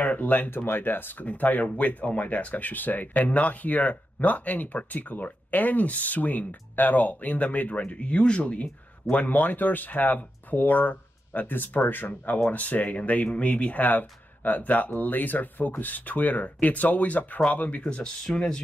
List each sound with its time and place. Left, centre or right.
0.0 s speech: left; by 18.6 s centre